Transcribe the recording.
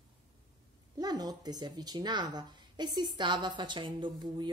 La notte si avvicinava e si stava facendo buio.